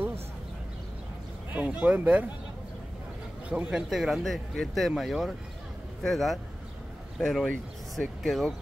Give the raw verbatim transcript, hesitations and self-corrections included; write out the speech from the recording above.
Como pueden ver, son gente grande, gente de mayor de edad, pero se quedó.